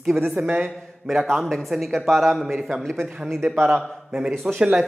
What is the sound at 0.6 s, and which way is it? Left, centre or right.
Speech, centre.